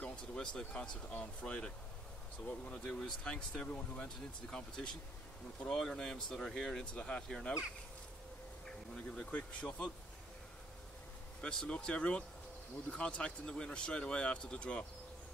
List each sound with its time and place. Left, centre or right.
0.0 s speech: centre
2.7 s speech: centre
8.6 s speech: centre
11.4 s speech: centre